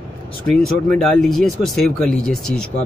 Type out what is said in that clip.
Screenshot में डाल लीजिए, इसको सेव कर लीजिए इस चीज़ को।